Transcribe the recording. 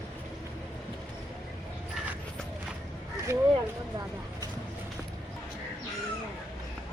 જય હનુમાન દાદા.